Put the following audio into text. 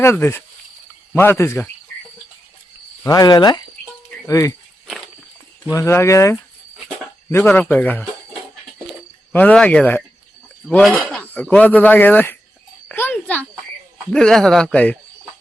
करतेस? मारतेस का? राग आलाय? ऐ, कोणाचा राग आलाय? देऊ का राग काय का? कोणाचा राग गेलाय? कोणाचा राग गेलाय? तुमचा. देऊ कसा राग काय?